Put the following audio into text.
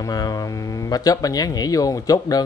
Mà ba chớp ba nhán nhảy vô mà chốt đơn.